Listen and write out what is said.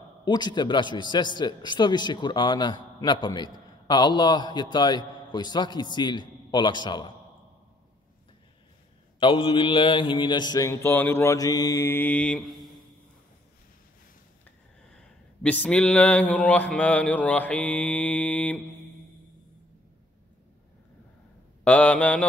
Učite, braćo i sestre, što više Kur'ana na pamet, a Allah je taj koji svaki cilj olakšava. A'udhu billahi minash shaitanir rajim. Bismillahirrahmanirrahim. Amana.